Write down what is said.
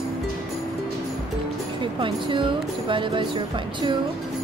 3.2 divided by 0.2.